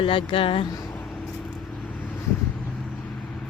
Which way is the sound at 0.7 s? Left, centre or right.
Left.